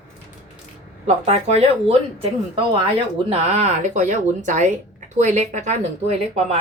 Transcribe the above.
落大概一碗，整唔多啊，一碗啊，呢個一碗仔，ถ้วยเล็กนะคะหนึ่งถ้วยเล็กประมาณ。